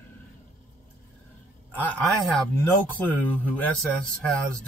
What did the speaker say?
I have no clue who SS has.